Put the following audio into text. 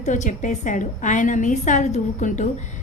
చెప్పేశాడు. ఆయన మీసాలు దువ్వుకుంటూ.